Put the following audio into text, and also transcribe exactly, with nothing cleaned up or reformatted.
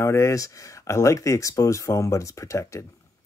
Nowadays. I like the exposed foam, but it's protected.